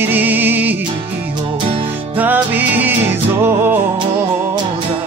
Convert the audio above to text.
Ibiriho ntabizoza.